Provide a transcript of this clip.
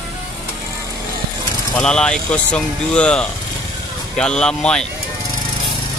Palalai 02 Galamai.